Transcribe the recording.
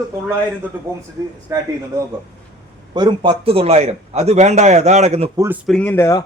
900 തൊട്ട് forms start ചെയ്യുന്നുണ്ട്. നോക്കാം, വെറും 10,900. അത് വേണ്ട, അതാ നടക്കുന്നു ഫുൾ സ്പ്രിങ്ങിന്റെ.